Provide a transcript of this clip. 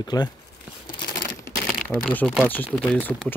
Zwykle. Ale proszę popatrzeć, tutaj jest od początku.